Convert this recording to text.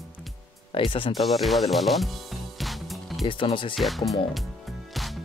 Ahí está sentado arriba del balón. Y esto no sé si sea como.